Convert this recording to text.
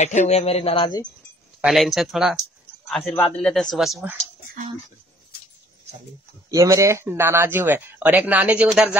बैठे हुए हैं मेरे नाना जी, पहले इनसे थोड़ा आशीर्वाद लेते हैं सुबह सुबह। चलिए, ये मेरे नाना जी हुए और एक नानी जी उधर।